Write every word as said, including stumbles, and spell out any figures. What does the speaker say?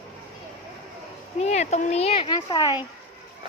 เนี่ยตรงนี้อาใส่